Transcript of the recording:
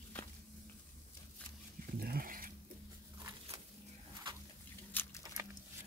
เดี๋ยว